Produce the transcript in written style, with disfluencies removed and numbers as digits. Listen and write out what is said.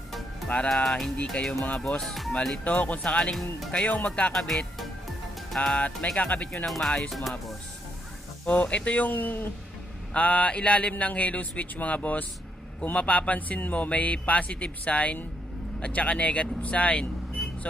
Para hindi kayo mga boss malito kung sakaling kayong magkakabit at may kakabit nyo ng maayos mga boss. So ito yung ilalim ng halo switch mga boss. Kung mapapansin mo, may positive sign at saka negative sign. So